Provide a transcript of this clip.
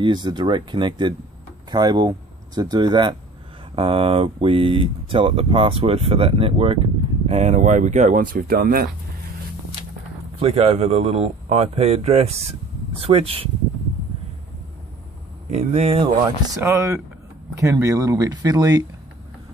Use the direct connected cable to do that. We tell it the password for that network and away we go. Once we've done that, flick over the little IP address switch in there like so. Can be a little bit fiddly.